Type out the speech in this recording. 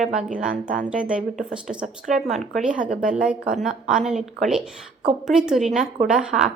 ಆಗಿಲ್ಲ ಅಂತ ಅಂದರೆ ದಯವಿಟ್ಟು ಫಸ್ಟು ಸಬ್ಸ್ಕ್ರೈಬ್ ಮಾಡ್ಕೊಳ್ಳಿ, ಹಾಗೆ ಬೆಲ್ ಐಕಾನ್ನ ಆನಲ್ಲಿ ಇಟ್ಕೊಳ್ಳಿ. ಕೊಬ್ಬರಿ ತುರಿನ ಕೂಡ.